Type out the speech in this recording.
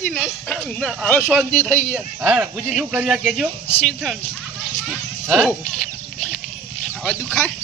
ના, હવે શાંતિ થઈ ગયા. હા રઘુજી, શું કર્યું આ કેજો? શીતળ. હા? હવે દુખાય.